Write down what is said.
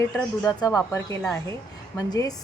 Litre दुधाचा वापर केला आहे, म्हणजे.